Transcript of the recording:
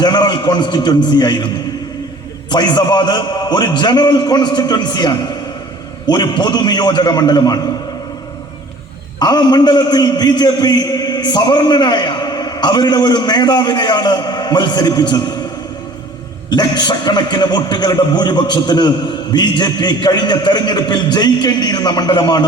General constituency ആയിരുന്നു. ഫൈസാബാദ് ഒരു general കോൺസ്റ്റിറ്റ്യുവൻസിയാണ്, ഒരു പൊതു നിയോജക മണ്ഡലമാണ്. ആ മണ്ഡലത്തിൽ BJP സവർണനായ അവരുടെ ഒരു നേതാവിനെയാണ് മത്സരിപ്പിച്ചത്. ലക്ഷക്കണക്കിന് വോട്ടുകളുടെ ഭൂരിപക്ഷത്തിന് BJP കഴിഞ്ഞ തെരഞ്ഞെടുപ്പിൽ ജയിക്കേണ്ടിയിരുന്ന മണ്ഡലമാണ്.